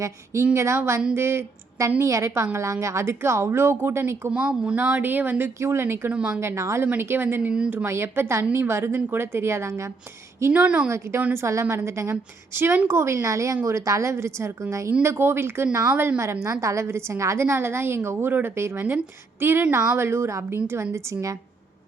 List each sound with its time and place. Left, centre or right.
0.5 s a woman's voice: right
4.3 s speech: centre
4.8 s speech: right
5.5 s a woman's voice: right
6.1 s speech: centre
6.4 s a woman's voice: right
10.5 s speech: centre
10.8 s a woman's voice: right